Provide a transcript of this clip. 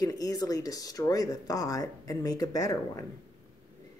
Can easily destroy the thought and make a better one.